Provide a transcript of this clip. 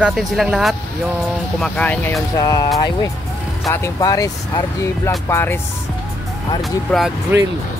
Natin silang lahat yung kumakain ngayon sa highway sa ating Pares, RG Vlog Pares, RG Vlog Grill.